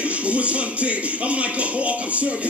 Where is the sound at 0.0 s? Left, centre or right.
Right.